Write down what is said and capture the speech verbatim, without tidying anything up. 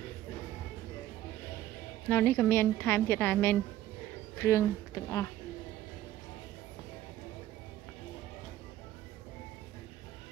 នៅនេះក៏មានថែមទៀតដែរមានគ្រឿងទាំងអស់។